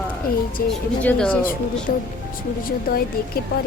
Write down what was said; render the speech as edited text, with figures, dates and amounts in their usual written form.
এই যে সূর্যোদয়। সূর্যোদয় দেখে পরে।